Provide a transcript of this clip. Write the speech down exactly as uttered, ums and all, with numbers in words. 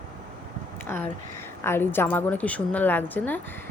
আর আর এই জামাগুলো কি সুন্দর লাগছে না?